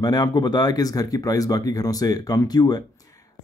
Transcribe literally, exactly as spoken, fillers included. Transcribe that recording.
मैंने आपको बताया कि इस घर की प्राइस बाकी घरों से कम क्यों है।